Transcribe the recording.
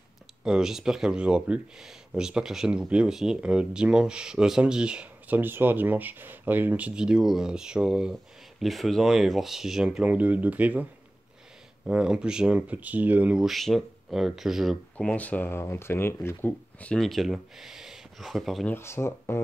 J'espère qu'elle vous aura plu. J'espère que la chaîne vous plaît aussi. Samedi soir, dimanche, arrive une petite vidéo sur les faisans et voir si j'ai un plan ou deux de grives. En plus, j'ai un petit nouveau chien que je commence à entraîner. Du coup, c'est nickel. Je vous ferai parvenir ça.